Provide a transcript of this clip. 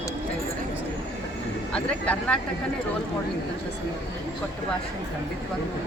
ಹೋಗ್ತಾ ಇದ್ದಾರೆ. ಆದರೆ ಕರ್ನಾಟಕನೇ ರೋಲ್ ಮಾಡೆಲ್ ಇದ್ದಂಥ ಸಂದರ್ಭದಲ್ಲಿ ಕೊಟ್ಟ ಭಾಷೆ ಖಂಡಿತವಾಗ್ಲೂ.